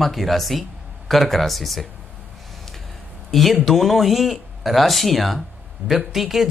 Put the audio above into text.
की राशि कर्क राशि से। ये दोनों ही राशियां व्यक्ति के